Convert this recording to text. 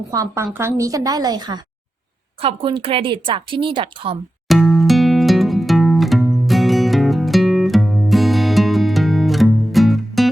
ความปังครั้งนี้กันได้เลยค่ะ ขอบคุณเครดิตจากที่นี่ .com.